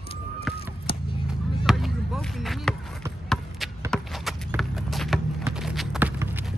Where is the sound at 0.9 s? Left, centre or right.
Left.